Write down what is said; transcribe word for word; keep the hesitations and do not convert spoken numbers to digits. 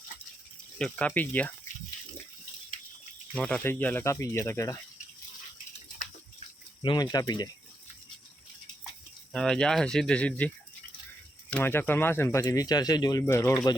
એક કાપી ગયા, મોટા થઈ ગયા એટલે કાપી ગયા હતા કેળા, લૂમ જ કાપી જાય. હવે જાહે સીધે સીધી હું આ ચક્કર મારશે ને પછી વિચાર છે જ ઓલી બાજુ રોડ બાજુ.